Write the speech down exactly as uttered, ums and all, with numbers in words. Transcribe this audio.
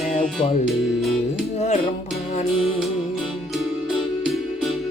แล้วก็เหลือรำพัน